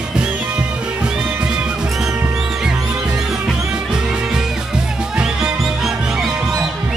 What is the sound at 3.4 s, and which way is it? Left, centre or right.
Music, centre.